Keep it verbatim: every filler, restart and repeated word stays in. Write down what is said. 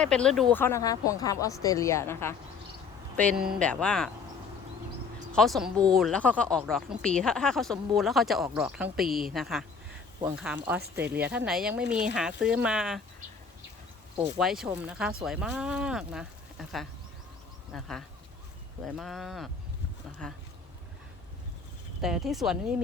เป็นฤดูเขานะคะ พวงคามออสเตรเลียนะคะ เป็นแบบว่า เขาสมบูรณ์แล้วเขาก็ออกดอกทั้งปี ถ้าถ้าเขาสมบูรณ์แล้วเขาจะออกดอกทั้งปีนะคะ พวงคามออสเตรเลียท่านไหนยังไม่มีหาซื้อมา ปลูกไว้ชมนะคะ สวยมากนะนะคะ นะคะ สวยมากนะคะ แต่ที่สวนนี้